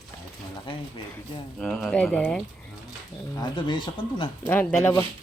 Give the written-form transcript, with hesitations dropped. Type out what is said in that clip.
Kahit malaki, pwede dyan. Pwede rin. Ah, doon, may isa pa doon ah. Ah, dalawa.